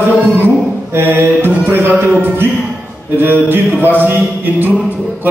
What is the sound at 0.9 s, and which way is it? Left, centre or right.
A man's voice, right.